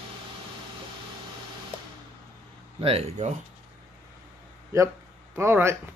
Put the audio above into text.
There you go. Yep. All right.